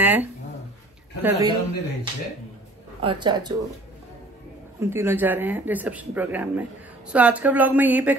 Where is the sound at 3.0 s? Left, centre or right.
Centre.